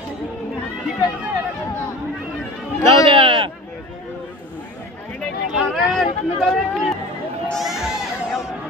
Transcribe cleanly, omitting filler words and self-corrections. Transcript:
जाऊ द्या.